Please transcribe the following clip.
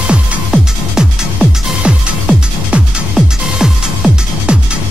(no speech)